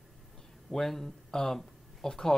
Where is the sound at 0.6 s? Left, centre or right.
Centre.